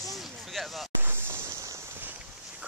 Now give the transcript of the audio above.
Forget about.